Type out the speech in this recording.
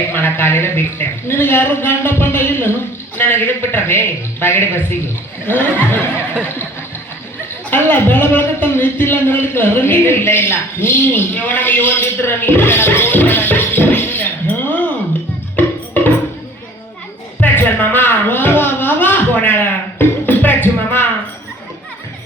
ಮಾಡಕ್ಕಾಗಲಿಲ್ಲ, ಬಿಟ್ಟೆ. ನಿನಗೆ ಯಾರು ಗಂಡ ಪಂಡ ಇಲ್ಲನು? ನನಗೆ ಇದಕ್ ಬಿಟ್ರಬೇ ಬಾಗಡಿ ಬಸ್ಸಿಗೆ. ಅಲ್ಲ, ಬೆಳಕ ತನ್ನ ನಿಂತಿಲ್ಲ ನಡೀತಿಲ್ಲ. ಏನು ಇಲ್ಲ ಇಲ್ಲ. ಇವ ನಮಗೆ ಒಂದಿದ್ರ ನೀರು ಬೇಡ, ಕೋಲ್ ಬೇಡ, ನೀರು ಬೇಡ, ಏನು ಬೇಡ. ಪ್ರಜ್ವಲ್ ಮಾಮ. ವಾ ವಾ ವಾ ವಾ. ಗೋನಾಳ ಪ್ರಜ್ಜು ಮಾಮ.